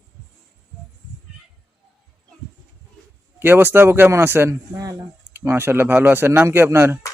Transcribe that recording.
কি অবস্থা আপু, কেমন আছেন? ভালো। মাশাআল্লাহ ভালো আছেন। নাম কি আপনার?